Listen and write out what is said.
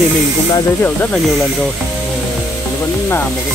Thì mình cũng đã giới thiệu rất là nhiều lần rồi, nó vẫn là một cái.